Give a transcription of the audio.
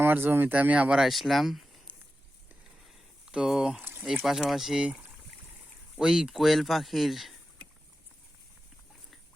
আমার জমিতে আমি আবার আসলাম। তো এই পাশাপাশি ওই কোয়েল পাখির।